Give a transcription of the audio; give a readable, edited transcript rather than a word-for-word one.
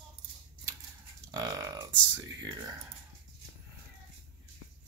Let's see here.